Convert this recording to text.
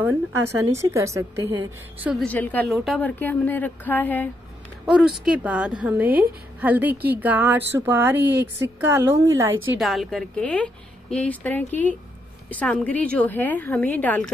हवन आसानी से कर सकते हैं। शुद्ध जल का लोटा भर के हमने रखा है और उसके बाद हमें हल्दी की गांठ, सुपारी, एक सिक्का, लौंग, इलायची डाल करके ये इस तरह की सामग्री जो है हमें डाल।